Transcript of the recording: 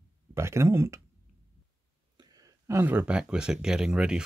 Back in a moment. And we're back with it getting ready